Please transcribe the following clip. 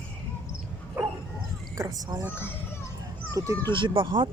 Краса яка. Тут їх дуже багато.